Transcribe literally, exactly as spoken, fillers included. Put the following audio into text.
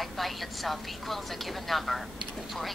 By itself equals a given number. For